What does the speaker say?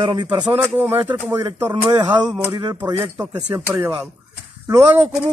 Pero mi persona como maestro y como director no he dejado morir el proyecto que siempre he llevado. Lo hago como